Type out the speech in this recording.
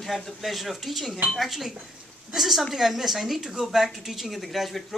Had the pleasure of teaching him. Actually, this is something I miss. I need to go back to teaching in the graduate program.